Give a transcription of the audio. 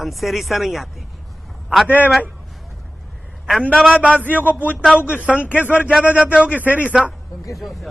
हम सेरीसा नहीं आते। आते हैं भाई? अहमदाबाद वासियों को पूछता हूं कि शंखेश्वर ज्यादा जाते हो कि सेरीसा?